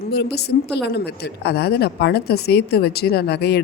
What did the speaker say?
ரொம்ப ரொம்ப சிம்பிளான மெத்தட். அதாவது நான் பணத்தை சேர்த்து வச்சு நான் நகையை.